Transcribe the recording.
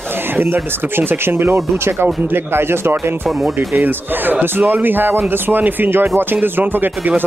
in the description section below. Do check out intellectdigest.in for more details. This is all we have on this one. If you enjoyed watching this, don't forget to give us a